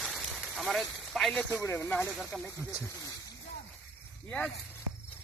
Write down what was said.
আমার পাইলে ছবি উঠাবেন, না হলে দরকার নেই। ইয়েস।